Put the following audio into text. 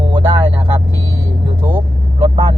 ได้นะครับที่ YouTube รถบ้าน